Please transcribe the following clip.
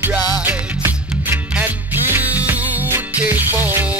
Bright and beautiful.